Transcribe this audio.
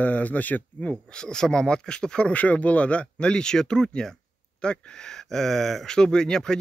Значит, ну, сама матка, чтобы хорошая была, да, наличие трутня, так, чтобы